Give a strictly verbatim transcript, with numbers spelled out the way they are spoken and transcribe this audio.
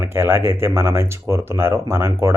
మనకి ఎలాగైతే మన మంచి కోరుతున్నారో మనం కూడా.